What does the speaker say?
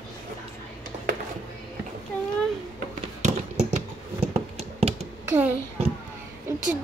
Okay.